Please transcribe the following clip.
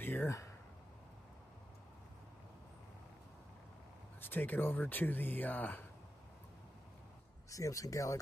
Here. Let's take it over to the Samsung Galaxy.